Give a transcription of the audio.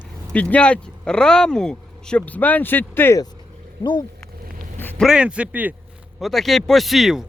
Піднять раму, щоб зменшити тиск. Ну, в принципі, отакий посів.